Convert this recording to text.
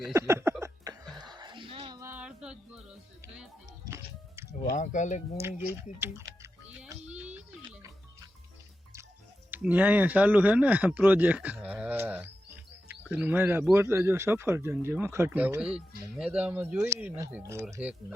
ના, વા અડધો જ બોરો છે તો એ થઈ. વાં કાલે ગુણી ગઈ હતી. એ ઈ લે. ન્યાય ચાલુ છે ને પ્રોજેક્ટ. હા. કે મારા બોર તો જો સફરજન જેમાં ખટ. તો એ જ ને, મેં તો આમાં જોયું નથી બોર હેક.